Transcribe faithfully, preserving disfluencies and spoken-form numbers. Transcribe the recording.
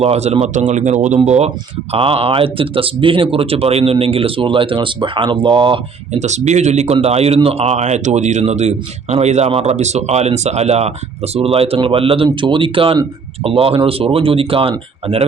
വസല്ലമ തങ്ങൾ ഇങ്ങനെ ഓതുമ്പോൾ ആ ആയത്തിൽ തസ്ബീഹിനെ കുറിച്ച് പറയുന്നുണ്ടെങ്കിൽ റസൂലുള്ളാഹി തങ്ങൾ സുബ്ഹാനല്ലാഹ് എന്ന് തസ്ബീഹ് ചൊല്ലിക്കൊണ്ടായിരുന്നു ആ ആയത്ത് ഓതിയിരുന്നത്. അങ്ങനെ വൈദാ മർറ ബിസുആലിൻ സഅല, റസൂലുള്ളാഹി തങ്ങൾ വല്ലതും ചോദിക്കാൻ, അള്ളാഹുവിനോട് സ്വർഗം ചോദിക്കാൻ, നരകം.